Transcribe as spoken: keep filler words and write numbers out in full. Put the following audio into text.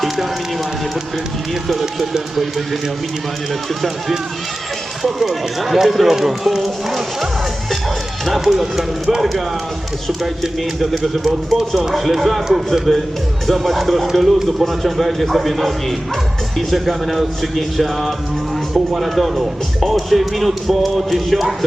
I tam minimalnie podkręci nieco lepsze tempo i będzie miał minimalnie lepszy czas, więc spokojnie. Na razie do, po napój od Carlsberga, szukajcie miejsc do tego, żeby odpocząć, leżaków, żeby złapać troszkę luzu, ponaciągajcie sobie nogi i czekamy na rozstrzygnięcia mm, półmaratonu. osiem minut po dziesiątej.